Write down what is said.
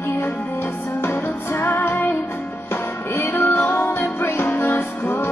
Give this a little time, it'll only bring us closer.